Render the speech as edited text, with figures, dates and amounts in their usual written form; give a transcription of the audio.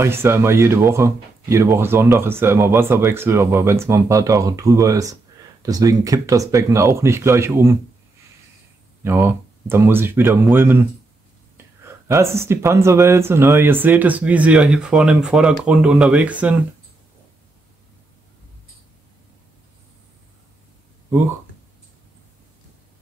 Ich sage immer jede Woche. Jede Woche Sonntag ist ja immer Wasserwechsel, aber wenn es mal ein paar Tage drüber ist, deswegen kippt das Becken auch nicht gleich um. Ja, dann muss ich wieder mulmen. Ja, es ist die Panzerwelse, ne? Ihr seht es, wie sie ja hier vorne im Vordergrund unterwegs sind. Huch.